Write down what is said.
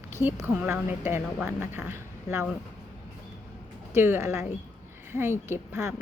คลิปของเราในแต่ละวันนะคะ เรา เจออะไร ให้เก็บภาพ